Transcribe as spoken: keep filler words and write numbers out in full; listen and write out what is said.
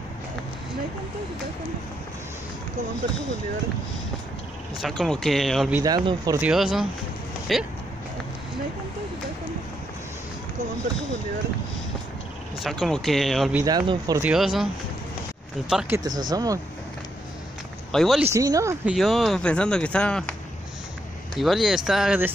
No hay gente, si te das cuenta. Como un parque fundidor. Está como que olvidado por Dios, ¿no? ¿Eh? No hay gente, si te das cuenta. Como un parque fundidor. Está como que olvidado por Dios, ¿no? El parque Tezozómoc. O igual y sí, ¿no? Y yo pensando que está... Igual ya está de